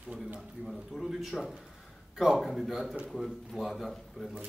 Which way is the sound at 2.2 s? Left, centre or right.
Centre.